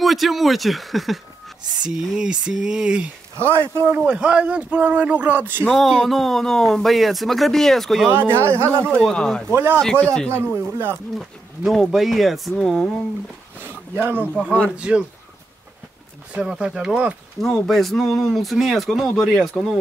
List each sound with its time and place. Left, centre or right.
0.0 s speech: centre
3.5 s speech: right
4.0 s speech: centre
5.7 s speech: centre
8.1 s speech: right
9.1 s a man's voice: centre
9.5 s speech: right
9.9 s a man's voice: centre
10.3 s speech: right
11.1 s speech: centre
13.6 s a sound: right
14.8 s speech: centre
16.3 s speech: centre
17.4 s speech: centre